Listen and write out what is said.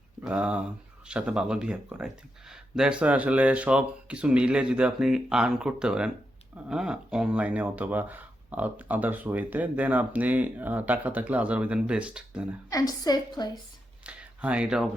সাথে ভালো বিহেভ করে, I think that's. আসলে সব কিছু মিলে যদি আপনি আর্ন করতে পারেন, হ্যাঁ, অনলাইনে অথবা আদার্স ওয়েতে, দেন আপনি টাকা থাকলে Azerbaijan best. And safe place. হ্যাঁ, এটা।